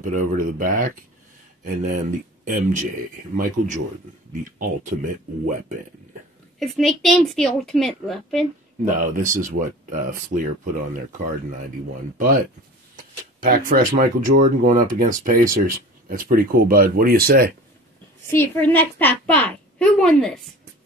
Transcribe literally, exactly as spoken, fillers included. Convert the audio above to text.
It over to the back. And then the M J, Michael Jordan, the ultimate weapon. His nickname's the Ultimate Weapon? No, this is what uh, Fleer put on their card in ninety-one. But Pack Fresh Michael Jordan going up against Pacers. That's pretty cool, bud. What do you say? See you for the next pack. Bye. Who won this?